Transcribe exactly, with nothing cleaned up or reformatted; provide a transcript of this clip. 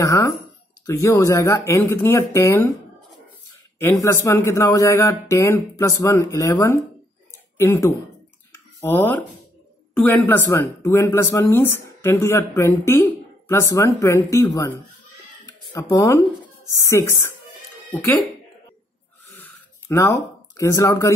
यहां तो ये हो जाएगा एन कितनी है ten, N plus one कितना हो जाएगा ten plus one eleven into और two n plus one, two n plus one means ten two जा twenty plus one twenty one upon six. Okay, now cancel out करिए।